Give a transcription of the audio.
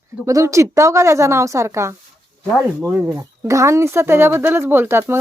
मग तुम्ही चित्ताव का त्याचं नाव सारखा? चल म्हणून गेला. घाण निसता त्याच्याबद्दलच बोलतात मग.